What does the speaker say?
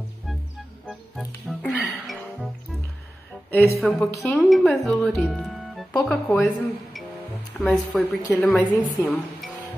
Esse foi um pouquinho mais dolorido. Pouca coisa, mas foi porque ele é mais em cima.